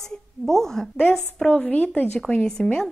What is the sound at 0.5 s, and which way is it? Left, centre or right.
Speech, centre.